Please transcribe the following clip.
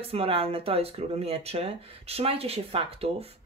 Moralny to jest Król Mieczy. Trzymajcie się faktów.